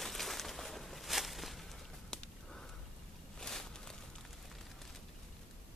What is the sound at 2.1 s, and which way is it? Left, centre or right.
Sniff, centre.